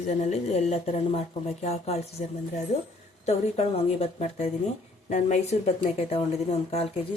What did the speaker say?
ಸೀಸನಲ್ಲಿ ಎಲ್ಲ ಥರನೂ ಮಾಡ್ಕೊಬೇಕು. ಯಾವ ಕಾಳು ಸೀಸನ್ ಬಂದರೆ ಅದು. ತೊಗರಿಕಾಳು ವಾಂಗಿಬಾತ್ ಮಾಡ್ತಾಯಿದ್ದೀನಿ. ನಾನು ಮೈಸೂರು ಬದನೆಕಾಯಿ ತೊಗೊಂಡಿದ್ದೀನಿ ಒಂದು 1/4 ಕೆಜಿ.